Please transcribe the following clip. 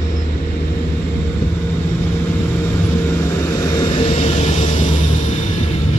(no speech)